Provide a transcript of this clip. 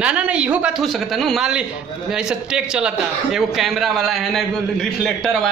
ना ना ना, इहो बात हो सकता नु। मान ली ऐसे टेक चलता, एगो कैमरा वाला है ना, एगो रिफ्लेक्टर वाला।